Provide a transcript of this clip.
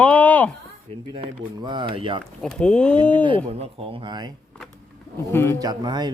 เห็นพี่นายบ่นว่าอยาก โอ้โห เห็นพี่นายบ่นว่าของหายผมเลยจัดมาให้